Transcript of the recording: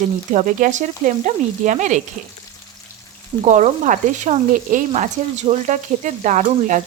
নিতে হবে গ্যাসের ফ্লেমটা মিডিয়ামে রেখে। গরম ভাতের সঙ্গে এই মাছের ঝোলটা খেতে দারুণ লাগে।